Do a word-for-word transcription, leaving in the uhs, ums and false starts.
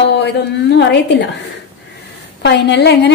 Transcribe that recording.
ഇതൊന്നും അറിയത്തില്ല. ഫൈനലിൽ എങ്ങനെ.